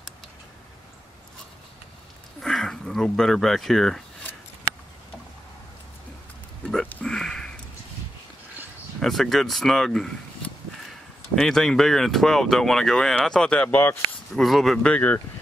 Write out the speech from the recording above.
A little better back here. But that's a good snug. Anything bigger than 12 don't want to go in. I thought that box was a little bit bigger.